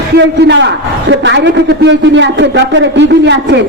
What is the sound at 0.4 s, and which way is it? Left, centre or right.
A man's voice, right.